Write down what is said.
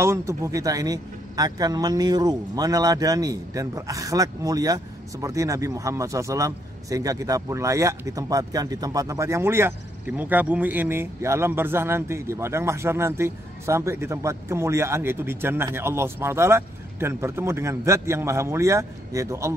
Tubuh kita ini akan meniru, meneladani, dan berakhlak mulia seperti Nabi Muhammad SAW, sehingga kita pun layak ditempatkan di tempat-tempat yang mulia di muka bumi ini, di alam barzah nanti, di padang mahsyar nanti, sampai di tempat kemuliaan, yaitu di jannahnya Allah SWT, dan bertemu dengan zat yang maha mulia, yaitu Allah.